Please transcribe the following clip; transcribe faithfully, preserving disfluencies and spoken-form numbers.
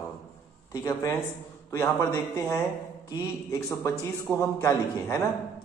ठीक है फ्रेंड्स, तो यहाँ पर देखते हैं कि एक सौ पच्चीस को हम क्या लिखें, है ना।